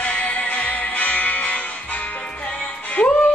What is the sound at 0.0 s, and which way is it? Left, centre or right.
Music, left.